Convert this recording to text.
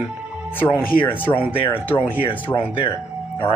thrown here and thrown there and thrown here and thrown there. All right.